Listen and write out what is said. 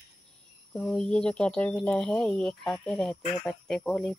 तो ये जो कैटरपिलर है ये खा के रहते हैं पत्ते को, लीफ।